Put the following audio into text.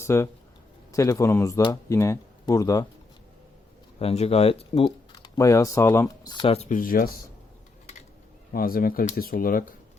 Telefonumuz da yine burada. Bence gayet bu bayağı sağlam, sert bir cihaz. Malzeme kalitesi olarak.